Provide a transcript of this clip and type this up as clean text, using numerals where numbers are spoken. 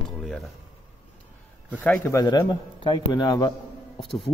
Controleren. We kijken bij de remmen, kijken we naar of de